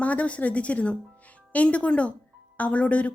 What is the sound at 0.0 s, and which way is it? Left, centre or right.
A woman's voice, left.